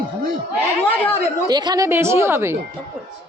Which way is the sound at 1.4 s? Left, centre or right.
Centre.